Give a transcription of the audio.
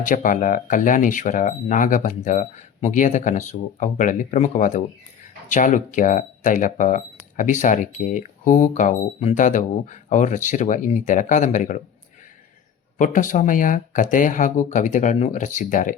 ರಾಜ್ಯಪಾಲ, ಕಲ್ಯಾಣೇಶ್ವರ, ನಾಗಬಂಧ, ಮುಗಿಯದ ಕನಸು ಅವುಗಳಲ್ಲಿ ಪ್ರಮುಖವಾದವು. ಚಾಲುಕ್ಯ, ತೈಲಪ, ಅಭಿಸಾರಿಕೆ, ಹೂವು ಕಾವು ಮುಂತಾದವು ಅವರು ರಚಿಸಿರುವ ಇನ್ನಿತರ ಕಾದಂಬರಿಗಳು. ಪುಟ್ಟಸ್ವಾಮಯ್ಯ ಕತೆ ಹಾಗೂ ಕವಿತೆಗಳನ್ನು ರಚಿಸಿದ್ದಾರೆ.